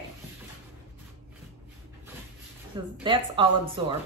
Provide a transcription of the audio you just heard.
So that's all absorbed.